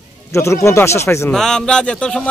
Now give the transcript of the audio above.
যতটুকু পর্যন্ত আশ্বাস পাইছেন না? না, আমরা যত সময়।